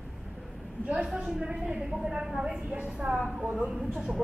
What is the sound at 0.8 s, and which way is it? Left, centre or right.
A woman's voice, right.